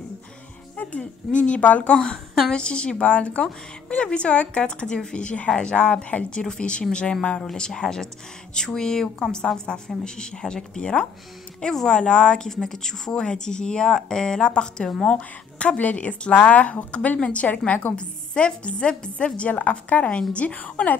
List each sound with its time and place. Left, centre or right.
0.7 s a woman's voice: left
2.5 s a woman's voice: left
6.4 s a woman's voice: left
11.6 s speech: centre
11.9 s a woman's voice: left
12.4 s a woman's voice: centre; by 15.8 s left
15.8 s a woman's voice: left
17.9 s a woman's voice: left